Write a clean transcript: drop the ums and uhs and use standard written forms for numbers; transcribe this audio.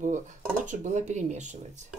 Лучше было перемешивать.